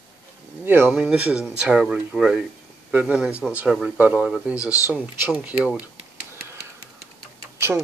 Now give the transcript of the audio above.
Yeah, I mean, this isn't terribly great, but then it's not terribly bad either. These are some chunky old